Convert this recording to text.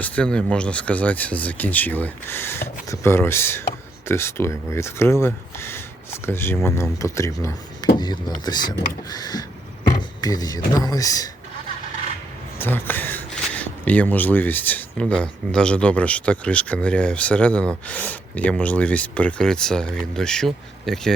Частиною, можна сказати, закінчили. Тепер ось тестуємо, відкрили. Скажімо, нам потрібно під'єднатися. Ми під'єднались. Так. Є можливість, ну да, навіть добре, що та кришка ниряє всередину, є можливість прикритися від дощу, як я.